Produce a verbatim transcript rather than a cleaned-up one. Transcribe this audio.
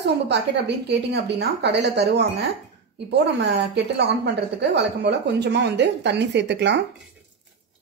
சோம்பு பாக்கெட் அப்படின்னு கேட்டிங்க அப்படின்னா கடையில் தருவாங்க. இப்போது நம்ம கெட்டில் ஆன் பண்ணுறதுக்கு வழக்கம் போல் கொஞ்சமாக வந்து தண்ணி சேர்த்துக்கலாம்.